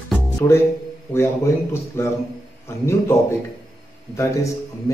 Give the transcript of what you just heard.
Today we are going to learn a new topic, that is.